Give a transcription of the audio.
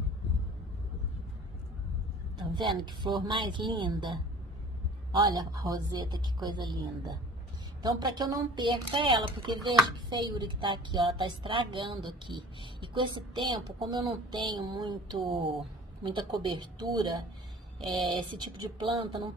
Tá vendo que flor mais linda? Olha a roseta, que coisa linda. Então, para que eu não perca ela, porque veja que feiura que tá aqui, ó, ela tá estragando aqui. E com esse tempo, como eu não tenho muita cobertura, esse tipo de planta não